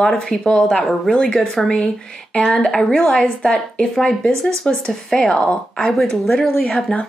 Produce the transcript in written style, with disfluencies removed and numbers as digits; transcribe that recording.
Lot of people that were really good for me. And I realized that if my business was to fail, I would literally have nothing.